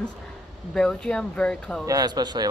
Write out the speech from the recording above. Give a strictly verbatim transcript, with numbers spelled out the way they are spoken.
Belgium very close. Yeah, especially.